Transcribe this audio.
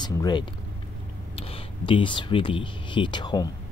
Red. This really hit home.